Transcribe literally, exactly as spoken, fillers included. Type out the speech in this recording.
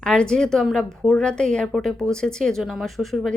আর যেহেতু আমরা ভোর রাতে এয়ারপোর্টে পৌঁছেছি, এজন্য আমার শ্বশুরবাড়ি।